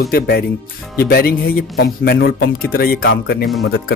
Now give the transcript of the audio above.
बोलते हैं बैरिंग। ये बैरिंग है, ये pump, manual pump की तरह ये काम करने में मदद करता।